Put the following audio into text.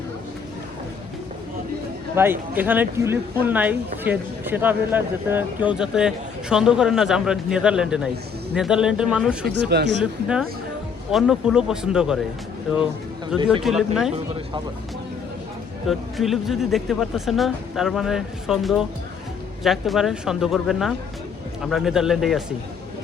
ভাই, এখানে টিউলিপ ফুল নাই, সেটা বেলা যাতে কেউ যাতে সন্দেহ করেন না যে আমরা নেদারল্যান্ডে নাই। নেদারল্যান্ডের মানুষ শুধু টিউলিপ না, অন্য ফুলও পছন্দ করে। তো যদিও টিউলিপ নাই, তো টিউলিপ যদি দেখতে পারতেছে না, তার মানে সন্দেহ জাগতে পারে, সন্দেহ করবেন না, আমরা নেদারল্যান্ডেই আছি।